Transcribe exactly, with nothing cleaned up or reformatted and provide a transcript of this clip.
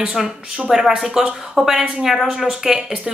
Son súper básicos, o para enseñaros los que estoy